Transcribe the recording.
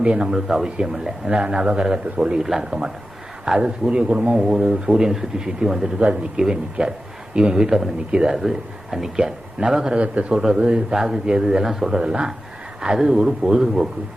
வேண்டிய நம்மளுக்கு அவசியம் இல்லை. ஏன்னா நவகிரகத்தை சொல்லிக்கிட்டுலாம் இருக்க மாட்டான். அது சூரிய குடும்பம் ஒரு சூரியன் சுற்றி சுற்றி வந்துட்டு இருக்கு, அது நிற்கவே நிற்காது. இவன் வீட்டில் வந்து நிற்கிது, அது நிற்காது. நவகிரகத்தை சொல்கிறது, ராகு கேது இதெல்லாம் சொல்கிறதெல்லாம் அது ஒரு பொழுதுபோக்கு.